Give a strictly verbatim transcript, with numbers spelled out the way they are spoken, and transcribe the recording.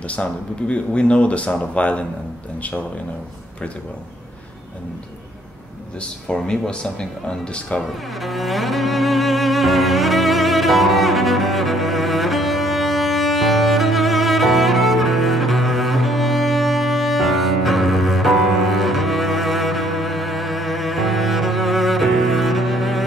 The sound, we, we know the sound of violin and, and cello, you know, pretty well. And this, for me, was something undiscovered.